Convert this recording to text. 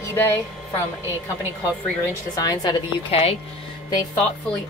eBay from a company called Freerange Designs out of the UK. They thoughtfully